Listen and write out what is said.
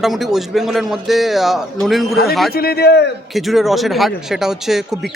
মোটামুটি ওয়েস্ট বেঙ্গলের মধ্যে নলেন গুড়ের হাট, খেজুরের রসের হাট, সেটা হচ্ছে খুব বিখ্যাত।